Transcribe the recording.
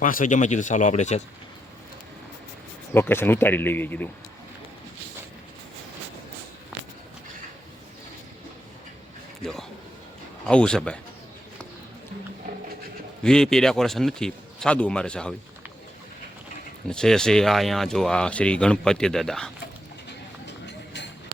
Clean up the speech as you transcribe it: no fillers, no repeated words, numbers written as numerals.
5 વાગ્યામાં કીધું ચાલો આપણે છે લોકેશન ઉતારી લેવી કીધું. જો આવું છે ભાઈ, વીઆઈપી ડેકોરેશન નથી, સાદું અમારે છે હવે. અને છે આ અહીંયા જો આ શ્રી ગણપતિ દાદા.